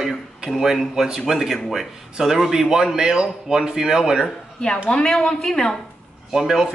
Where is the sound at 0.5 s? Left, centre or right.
Centre.